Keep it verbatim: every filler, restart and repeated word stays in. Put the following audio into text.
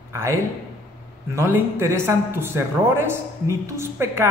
A Él no le interesan tus errores ni tus pecados.